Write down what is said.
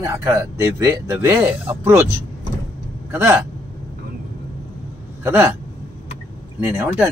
అక్కడ the way approach కదా కదా. నేనేమంటా.